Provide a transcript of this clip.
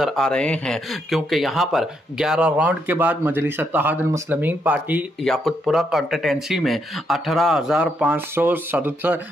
आ रहे हैं, क्योंकि यहाँ पर 11 राउंड के बाद मजलिस इत्तेहादुल मुस्लिमीन पार्टी याकुतपुरा कॉन्स्टिट्यूएंसी में 18,567।